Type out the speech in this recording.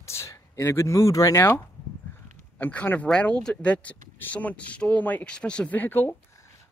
In a good mood right now. I'm kind of rattled that someone stole my expensive vehicle.